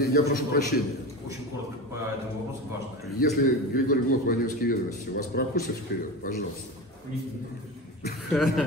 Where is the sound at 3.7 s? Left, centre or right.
Left.